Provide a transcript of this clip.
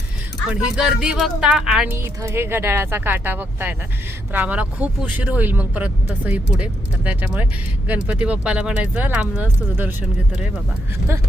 पण ही गर्दी बघता आणि इथं हे घड्याळाचा काटा बघताय ना, तर आम्हाला खूप उशीर होईल मग परत तसंही पुढे. तर त्याच्यामुळे गणपती बाप्पाला म्हणायचं, लांबनच तुझं दर्शन घेतो रे बाबा.